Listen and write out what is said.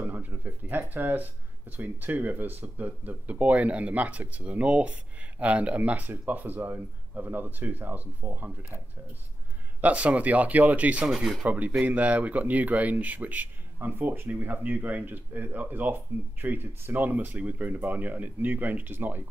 750 hectares between two rivers, the Boyne and the Mattock to the north, and a massive buffer zone of another 2,400 hectares. That's some of the archaeology. Some of you have probably been there. We've got Newgrange, which unfortunately we have Newgrange is often treated synonymously with Brú na Bóinne, and Newgrange does not equal